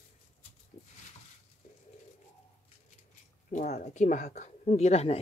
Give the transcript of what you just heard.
Voilà كيما هكا ونديره هنايا.